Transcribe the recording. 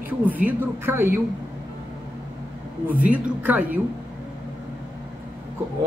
Que o vidro caiu. O vidro caiu.